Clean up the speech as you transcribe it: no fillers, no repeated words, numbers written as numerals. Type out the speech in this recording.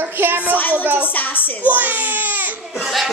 Camera will go. Assassin.